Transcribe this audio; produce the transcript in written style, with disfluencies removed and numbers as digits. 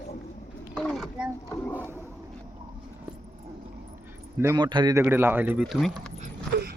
लय मोठाले दगडे लावायले बी तुम्ही.